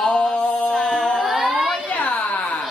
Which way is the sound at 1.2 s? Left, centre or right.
Centre.